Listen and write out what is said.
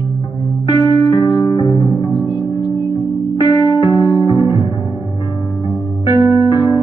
(no speech)